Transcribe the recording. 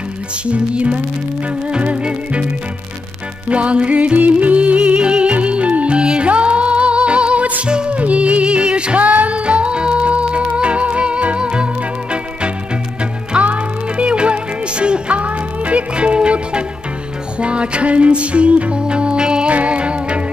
热情已冷，往日的蜜柔情已沉默。爱的温馨，爱的苦痛，化成清风。